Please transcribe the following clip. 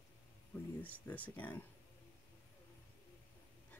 We'll use this again.